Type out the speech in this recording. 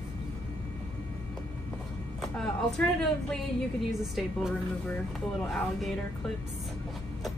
Alternatively, you could use a staple remover, the little alligator clips.